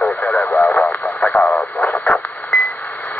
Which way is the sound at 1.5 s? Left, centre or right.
Left.